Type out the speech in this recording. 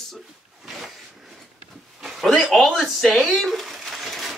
Are they all the same?